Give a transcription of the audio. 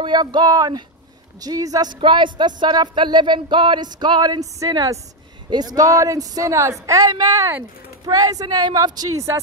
We are gone. Jesus Christ, the Son of the living God, is calling sinners. He's calling sinners. Amen. Praise the name of Jesus.